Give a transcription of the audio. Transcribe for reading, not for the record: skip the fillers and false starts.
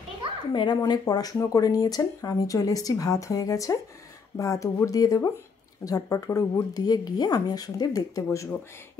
তো ম্যাডাম অনেক পড়াশুনো করে নিয়েছেন, আমি চলে এসেছি, ভাত হয়ে গেছে, ভাত উবুর দিয়ে দেবো, ঝটপট করে উবুর দিয়ে গিয়ে আমি আর সন্দীপ দেখতে বসবো।